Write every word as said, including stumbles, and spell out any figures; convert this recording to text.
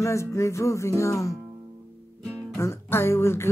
Must be moving on, and I will go.